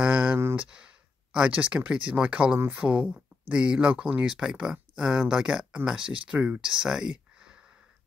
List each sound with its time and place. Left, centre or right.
0.0 s speech: centre